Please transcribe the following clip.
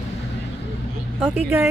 Okay guys.